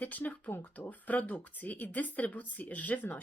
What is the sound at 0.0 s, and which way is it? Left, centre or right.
Speech, left.